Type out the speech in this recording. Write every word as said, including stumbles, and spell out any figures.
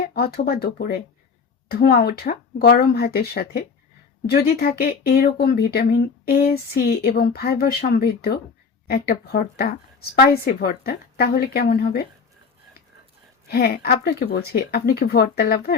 অথবা দুপুরে ধোঁয়া ওঠা গরম ভাতের সাথে যদি থাকে এরকম vitamin A, C এবং ফাইবার সমৃদ্ধ একটা ভর্তা, স্পাইসি ভর্তা, তাহলে কেমন হবে? হ্যাঁ, আপনাকে বলছি, আপনি কি ভর্তা লাভার?